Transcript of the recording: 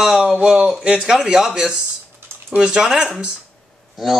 Well, it's gotta be obvious. Who is John Adams? No.